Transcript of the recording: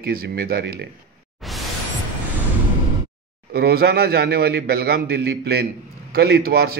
की जिम्मेदारी लें। रोज़ाना जाने वाली बेलगाम दिल्ली प्लेन कल इतवार से।